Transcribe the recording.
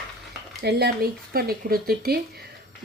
நல்லா மிக்ஸ் பண்ணி கொடுத்துட்டு.